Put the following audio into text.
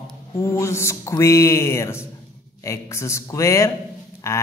Whose squares x square.